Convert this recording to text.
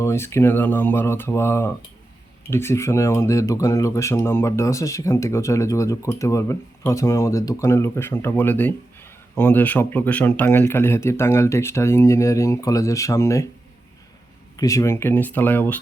স্ক্রিনে দেওয়া নাম্বার অথবা ডিসক্রিপশনে আমাদের দোকানের লোকেশন নাম্বার দেওয়া আছে, সেখান থেকেও চাইলে যোগাযোগ করতে পারবেন। প্রথমে আমাদের দোকানের লোকেশনটা বলে দেই। আমাদের সব location Tangail Kalihati, Tangail textile engineering কলেজের সামনে, কৃষি ব্যাংকের নিচতলায় অবস্থিত।